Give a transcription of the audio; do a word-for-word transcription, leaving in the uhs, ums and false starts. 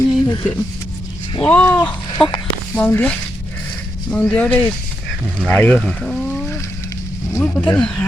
นี่ก็เต็ม ว้าว มองเดียว มองเดียวได้ หลายอยู่ โอ้ยบ่ทันได้หา